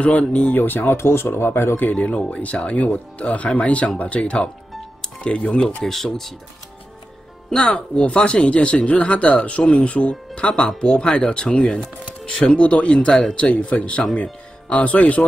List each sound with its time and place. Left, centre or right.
0.0 s speech: left
0.9 s speech: left
1.8 s speech: left
5.9 s speech: centre
7.5 s speech: centre
10.8 s chopping: centre
12.3 s speech: centre